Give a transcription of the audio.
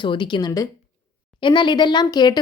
ചോദിക്കുന്നുണ്ട്. എന്നാൽ ഇതെല്ലാം കേട്ട്